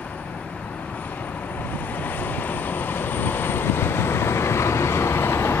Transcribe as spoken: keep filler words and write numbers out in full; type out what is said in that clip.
(no speech)